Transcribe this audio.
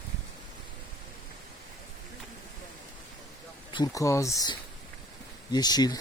Turkuaz, yeşil.